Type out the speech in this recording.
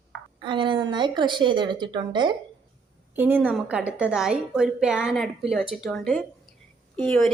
അങ്ങനെ നന്നായി ക്രഷ് ചെയ്തെടുത്തിട്ടുണ്ട്. ഇനി നമുക്ക് അടുത്തതായി ഒരു പാൻ അടുപ്പിൽ വെച്ചിട്ടുണ്ട്. ഈ ഒരു